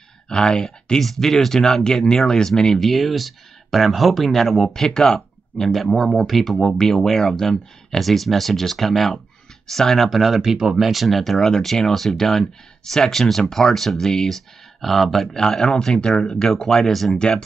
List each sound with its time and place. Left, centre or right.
0.3 s speech: centre
2.8 s speech: centre
10.9 s speech: centre
14.8 s speech: centre
15.4 s speech: centre
16.4 s speech: centre